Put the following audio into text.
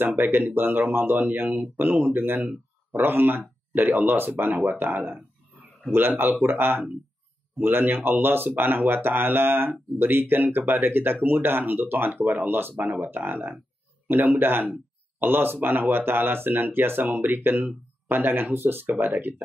Sampaikan di bulan Ramadan yang penuh dengan rahmat dari Allah Subhanahu wa taala. Bulan Al-Quran, bulan yang Allah Subhanahu wa taala berikan kepada kita kemudahan untuk taat kepada Allah Subhanahu wa taala. Mudah-mudahan Allah Subhanahu wa taala senantiasa memberikan pandangan khusus kepada kita.